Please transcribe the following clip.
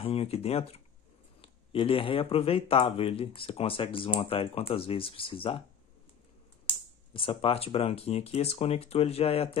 Aqui dentro, ele é reaproveitável, você consegue desmontar ele quantas vezes precisar. Essa parte branquinha aqui, esse conector ele já é até